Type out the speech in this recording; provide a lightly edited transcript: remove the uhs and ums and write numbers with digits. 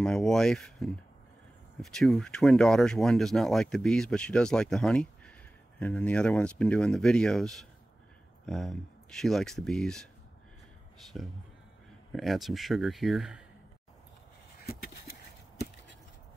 My wife, and I have two twin daughters. One does not like the bees, but she does like the honey. And then the other one that's been doing the videos, she likes the bees. So I'm going to add some sugar here.